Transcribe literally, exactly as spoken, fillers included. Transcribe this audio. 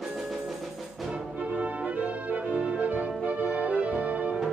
(no speech)